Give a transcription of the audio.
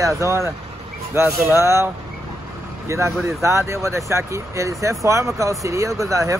A zona do azulão. Aqui na gurizada, eu vou deixar aqui. Eles reformam a carroceria, gurizada.